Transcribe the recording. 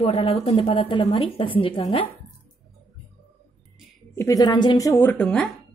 போடுற அளவுக்கு இந்த பதத்தில் மாதிரி பிசைஞ்சுக்கோங்க. இப்போ இது ஒரு 5 நிமிஷம் ஊறட்டுங்க.